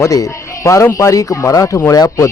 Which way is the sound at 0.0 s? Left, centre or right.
Left.